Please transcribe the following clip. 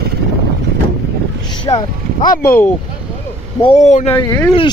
Amo! Mo.